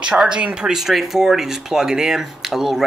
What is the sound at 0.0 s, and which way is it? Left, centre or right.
Speech, centre.